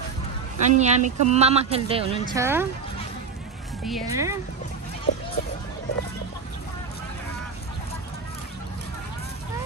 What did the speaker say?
अनि हामीको मामा खेल्दै हुनुहुन्छ बियर।